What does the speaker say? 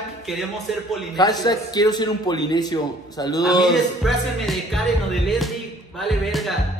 Queremos ser polinesios. Hashtag quiero ser un polinesio. Saludos. A mí desprácenme de Karen o de Leslie, vale verga.